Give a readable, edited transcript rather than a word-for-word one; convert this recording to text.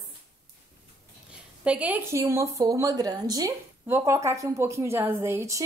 Peguei aqui uma forma grande, vou colocar aqui um pouquinho de azeite.